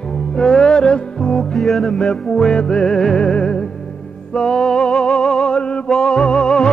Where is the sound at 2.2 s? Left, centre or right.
Centre.